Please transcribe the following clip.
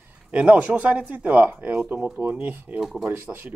なお、詳細については、お手元にお配りした資料。